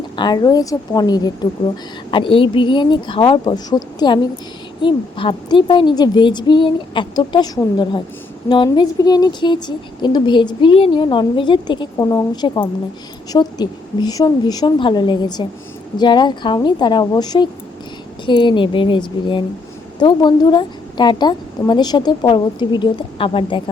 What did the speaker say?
আর রয়েছে পনিরের টুকরো। আর এই বিরিয়ানি খাওয়ার পর সত্যি আমি ভাবতেই পারিনি যে ভেজ বিরিয়ানি এতটা সুন্দর হয়। ননভেজ বিরিয়ানি খেয়েছি, কিন্তু ভেজ বিরিয়ানিও ননভেজের থেকে কোনো অংশে কম নয়। সত্যি ভীষণ ভীষণ ভালো লেগেছে। যারা খাওনি তারা অবশ্যই খেয়ে নেবে ভেজ বিরিয়ানি। তো বন্ধুরা টাটা, তোমাদের সাথে পরবর্তী ভিডিওতে আবার দেখা।